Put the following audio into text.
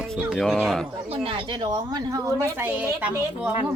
สุดยอด มันน่าจะร้องมันเฮาเอามาใส่ตำบักถั่ว